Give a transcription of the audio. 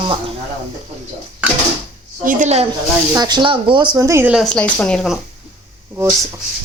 அதனால் வந்து கொஞ்சம் இதில் ஆக்சுவலாக கோஸ் வந்து இதில் ஸ்லைஸ் பண்ணியிருக்கணும். கோஸ்.